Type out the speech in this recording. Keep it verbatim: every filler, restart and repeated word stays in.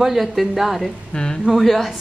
Voglio attendare. Mm. Non voglio.